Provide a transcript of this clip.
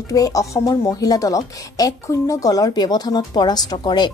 দলটোৱে অসমৰ মহিলা দলক 1-0 গ'লৰ ব্যৱধানত পৰাস্ত কৰে।